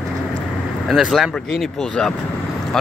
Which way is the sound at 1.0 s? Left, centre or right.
Centre.